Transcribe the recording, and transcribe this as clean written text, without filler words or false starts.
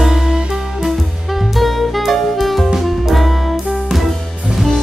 (no speech)